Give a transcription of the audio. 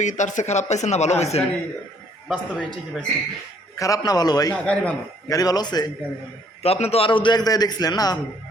তার চেয়ে খারাপ পাইছেন না ভালো পাইছেন? গাড়ি বাস্তবে ঠিকই পাইছি। খারাপ না ভালো ভাই? না, গাড়ি ভালো। গাড়ি ভালো আছে? গাড়ি ভালো। তো আপনি তো আরো দু এক জায়গায় দেখছিলেন না?